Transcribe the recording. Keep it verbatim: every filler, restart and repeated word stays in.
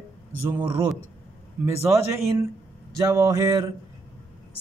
زمرد. مزاج این جواهر.